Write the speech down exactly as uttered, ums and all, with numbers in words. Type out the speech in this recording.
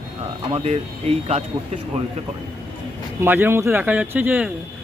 আমাদের এই কাজ করতে সহযোগিতা করে। মাঝের মধ্যে দেখা যাচ্ছে যে।